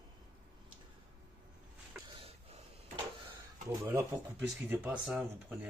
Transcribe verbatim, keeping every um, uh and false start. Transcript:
Bon ben là, pour couper ce qui dépasse, hein, vous prenez